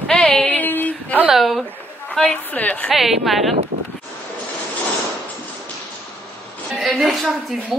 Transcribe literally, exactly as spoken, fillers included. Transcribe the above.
Hey. Hallo. Hoi Fleur. Hey Maren. Nee, ik zag het die.